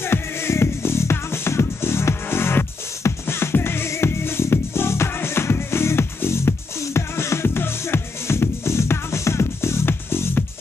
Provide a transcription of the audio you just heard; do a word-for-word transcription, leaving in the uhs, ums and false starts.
(no speech)